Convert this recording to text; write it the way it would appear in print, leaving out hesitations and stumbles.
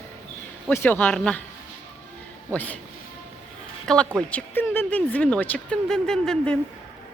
Ось о, гарно. Ось. Колокольчик. Тин-дин-дин, дзвіночок. Тин-дин-дин-дин-дин.